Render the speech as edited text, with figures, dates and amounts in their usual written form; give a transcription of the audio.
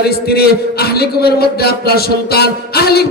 স্ত্রী, আহলিকুমের মধ্যে আপনার সন্তান, আহলি।